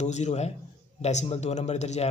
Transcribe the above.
20 है, decimal 2 number इधर जाएगा।